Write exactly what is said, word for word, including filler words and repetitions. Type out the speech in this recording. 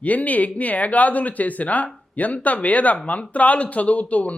ఎన్ని యజ్ఞ యాగాదులు చేసినా, ఎంత వేద మంత్రాలు చదువుతూ ఉన్నా.